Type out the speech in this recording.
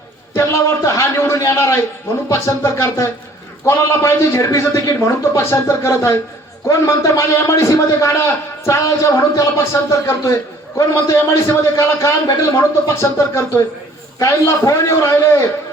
त्यांना वाटतं हा निवडून येणार आहे म्हणून पक्षांतर करताय. कोणाला पाहिजे झेडपीचं तिकीट म्हणून तो पक्षांतर करत आहे. कोण म्हणतं माझ्या MIDC मध्ये गाड्या चालायच्या म्हणून त्याला पक्षांतर करतोय. कोण म्हणतं MIDC मध्ये त्याला काम भेटेल म्हणून तो पक्षांतर करतोय. काहींना फोन येऊ राहिले.